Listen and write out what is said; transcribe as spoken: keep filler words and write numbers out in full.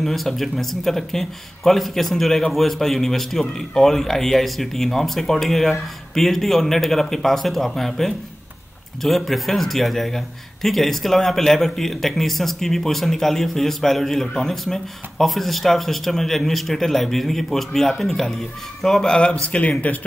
इन्होंने subject mention कर रखे हैं। क्वालिफिकेशन जो रहेगा वो as per university और आई आई C T norms के अकॉर्डिंग रहेगा। P H D और नेट अगर आपके पास है तो आपको यहाँ पे जो है प्रेफरेंस दिया जाएगा, ठीक है। इसके अलावा यहाँ पे लैब टेक्नीशियंस की भी पोजीशन निकाली है physics, biology, electronics में। Office staff, system administrator, librarian की पोस्ट भी यहाँ पे निकाली है। तो आप अगर इसके लिए इंटरेस्टेड।